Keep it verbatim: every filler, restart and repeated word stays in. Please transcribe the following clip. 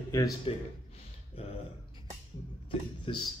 Here's big. Uh, th- this.